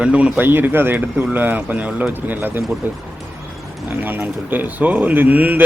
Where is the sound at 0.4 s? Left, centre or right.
Right.